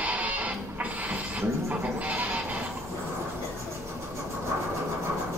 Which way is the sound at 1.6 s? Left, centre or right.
Right.